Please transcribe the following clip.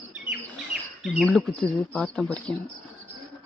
முள் குத்துது, பார்த்தேன் பறிக்கணும்.